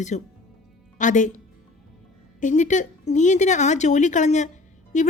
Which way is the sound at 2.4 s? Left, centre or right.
Left.